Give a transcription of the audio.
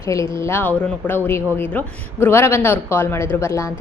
ಹೇಳಿರಲಿಲ್ಲ. ಅವರೂ ಕೂಡ ಊರಿಗೆ ಹೋಗಿದ್ರು. ಗುರುವಾರ ಬಂದು ಅವ್ರು ಕಾಲ್ ಮಾಡಿದ್ರು, ಬರಲಾ ಅಂತ.